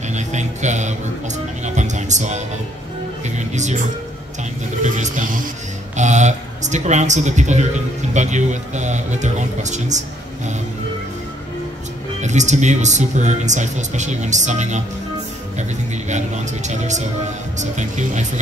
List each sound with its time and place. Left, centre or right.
0.1 s music: right
4.8 s speech: right
12.2 s speech: right
16.1 s speech: right